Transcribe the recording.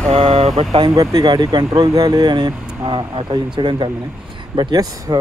But टाईमवरती गाडी control झाली आणि काही इन्सिडेंट झाले नाही. But yes.